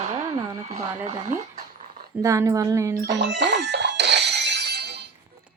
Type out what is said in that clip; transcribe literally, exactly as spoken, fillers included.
కదా నాన్నకు బాగాలేదని. దానివల్ల ఏంటంటే.